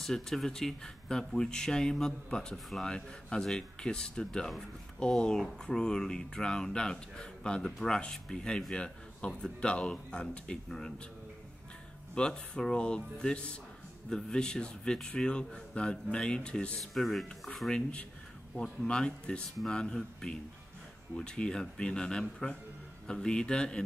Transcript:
Sensitivity that would shame a butterfly as it kissed a dove, all cruelly drowned out by the brash behavior of the dull and ignorant. But for all this, the vicious vitriol that made his spirit cringe, what might this man have been? Would he have been an emperor, a leader in